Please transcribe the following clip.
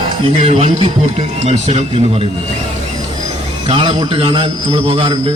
ഇങ്ങനെ വണ്ടിപ്പൂട്ട് മത്സരം എന്ന് പറയുന്നത്. കാളപൂട്ട് കാണാൻ നമ്മൾ പോകാറുണ്ട്.